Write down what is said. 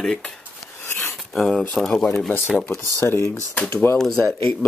So I hope I didn't mess it up with the settings. The dwell is at 8